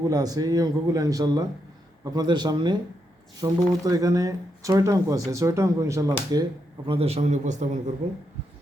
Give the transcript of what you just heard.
আছে, এই অঙ্কগুলো ইনশাল্লাহ আপনাদের সামনে, সম্ভবত এখানে 6টা অঙ্ক আছে, 6টা অঙ্ক ইনশাল্লাহ আজকে আপনাদের সামনে উপস্থাপন করব।